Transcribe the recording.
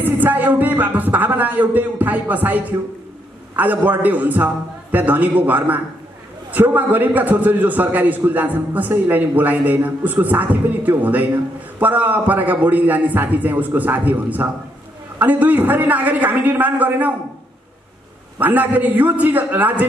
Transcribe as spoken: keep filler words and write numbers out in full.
शिक्षा एउटै भावना, एउटै उठाइ बसाइ थियो। आज बर्थडे हुन्छ त्यहाँ धनीको घरमा, छेउमा गरिबका छोरछोरी जो सरकारी स्कुल जान्छन् कसैलाई नि बोलाइँदैन, उसको साथी पनि त्यो हुँदैन, पर परका बोर्डिङ जाने साथी चाहिँ उसको साथी हुन्छ। अनि दुई थरी नागरिक हामी निर्माण गरेनौँ भन्दाखेरि यो चिज राज्य।